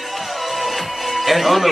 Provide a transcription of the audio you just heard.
And on the